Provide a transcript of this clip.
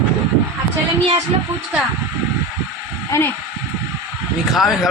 আর ছেলে নিয়ে আসলো ফুচকা। এনে। আমি খাবো।